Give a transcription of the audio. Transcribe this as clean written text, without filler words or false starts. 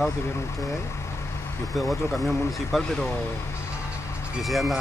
Auto vieron ustedes ahí. Y después otro camión municipal, pero que se anda.